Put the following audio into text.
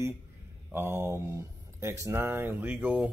X9 legal.